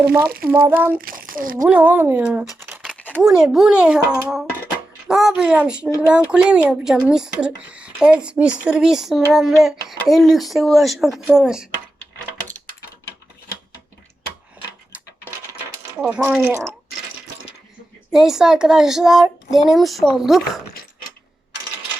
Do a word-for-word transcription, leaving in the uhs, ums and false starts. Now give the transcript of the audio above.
Ma- Madam bu ne oğlum ya? Bu ne bu ne ya? Ne yapacağım şimdi? Ben kule mi yapacağım? mister Evet, mister Beast'im ben ve en yükseğe ulaşan kazanır. Oha ya. Neyse arkadaşlar, denemiş olduk.